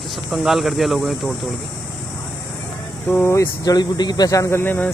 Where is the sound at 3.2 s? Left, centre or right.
Left.